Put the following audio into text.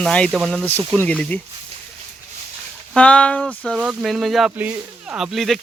नाही इथे म्हणल्यानंतर सुकून गेली ती. हा, सर्वात मेन म्हणजे आपली आपली इथे.